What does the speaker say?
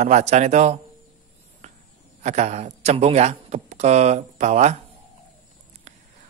Wajan itu agak cembung ya ke bawah.